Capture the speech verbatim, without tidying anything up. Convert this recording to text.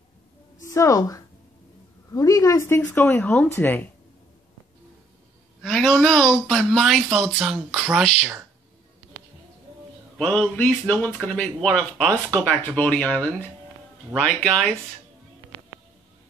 So, who do you guys think's going home today? I don't know, but my vote's on Crusher. Well, at least no one's gonna make one of us go back to Boney Island. Right, guys?